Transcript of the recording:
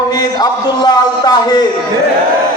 Shahid Abdullah Al Taher.